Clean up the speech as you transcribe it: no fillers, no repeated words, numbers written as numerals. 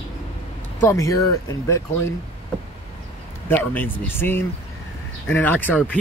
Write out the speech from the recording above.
From here in Bitcoin, that remains to be seen. And in XRP,